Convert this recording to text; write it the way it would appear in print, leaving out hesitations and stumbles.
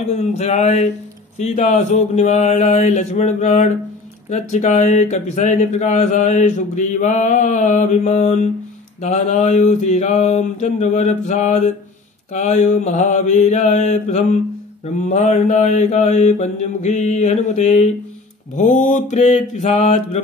विध्वंसकाय सीता शोक निवारणाय लक्ष्मण प्राण रक्षकाय कपिसैन्य प्रकाशाय सुग्रीवाभिमान दानाय श्रीरामचंद्र वर प्रसाद काय महावीराय प्रथम ब्रह्मांड नायकाय पंचमुखी हनुमते भूत प्रेत पिशाच।